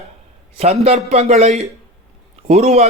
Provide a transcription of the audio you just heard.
சந்தர்ப்பங்களை உருவாக்கி.